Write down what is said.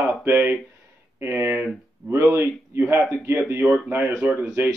South Bay. And really, you have to give the Niners organization